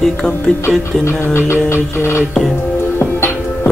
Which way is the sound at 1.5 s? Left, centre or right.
Left.